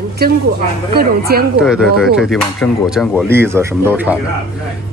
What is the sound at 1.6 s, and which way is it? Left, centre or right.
Speech, centre.